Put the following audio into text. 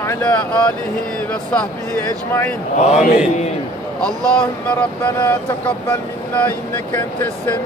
Ala alihi ve sahbihi ecmain. Amin. Allahümme Rabbena tekabbel minna inneke entes.